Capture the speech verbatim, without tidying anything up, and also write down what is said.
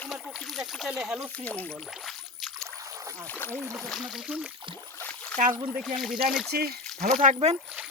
তোমার প্রকৃতি দেখতে চাইলে হ্যালো শ্রীমঙ্গল। আর এই লোকেশনটা দেখুন, কাশবন দেখে আমি বিদায় নিচ্ছি। ভালো থাকবেন।